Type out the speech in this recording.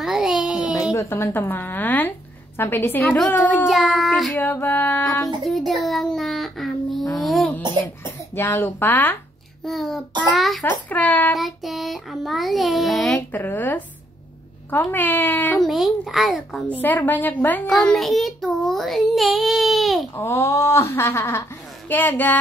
Baik buat teman-teman. Sampai di sini dulu video Abang. Api juga warna. Amin. Amin. Jangan lupa subscribe, like, terus komen, share banyak-banyak. Komen itu nih. Oh, oke ya guys.